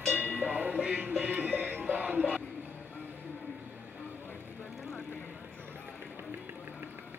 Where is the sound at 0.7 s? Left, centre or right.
Right.